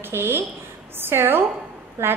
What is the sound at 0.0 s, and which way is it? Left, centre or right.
A woman's voice, right.